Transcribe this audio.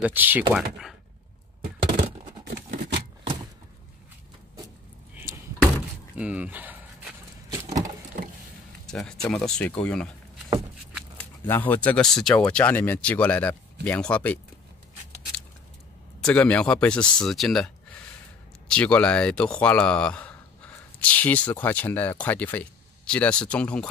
个气罐。这么多水够用了。然后这个是叫我家里面寄过来的棉花被，这个棉花被是10斤的，寄过来都花了70块钱的快递费，寄的是中通快。